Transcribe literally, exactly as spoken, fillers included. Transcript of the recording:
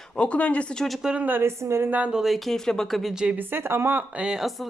Okul öncesi çocukların da resimlerinden dolayı keyifle bakabileceği bir set ama e, asıl